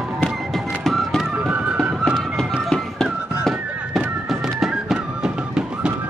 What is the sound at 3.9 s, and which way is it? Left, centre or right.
Music, centre.